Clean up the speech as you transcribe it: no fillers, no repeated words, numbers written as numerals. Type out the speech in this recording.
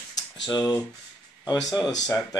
So I was sort of sat